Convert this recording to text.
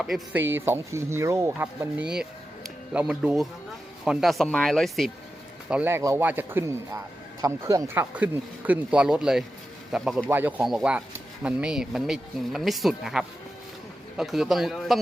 FC 2T Hero ครับ วันนี้ เรามาดู Honda Smile 110 ตอนแรกเราว่าจะขึ้น ทำเครื่องทับขึ้นตัวรถเลย แต่ปรากฏว่าเจ้าของบอกว่ามันไม่สุดนะครับ ก็คือต้อง